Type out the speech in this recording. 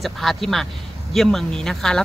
จะพาที่มาเยี่ยมเมืองนี้นะคะแล้ว